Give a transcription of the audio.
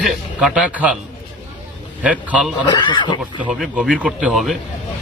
কাটা খাল, হ্যাঁ, খাল আরো প্রশস্ত করতে হবে, গভীর করতে হবে।